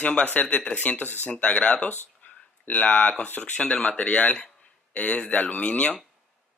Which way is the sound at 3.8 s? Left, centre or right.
Left.